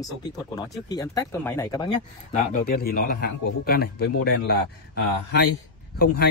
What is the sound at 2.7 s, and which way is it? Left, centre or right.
A man's voice, left.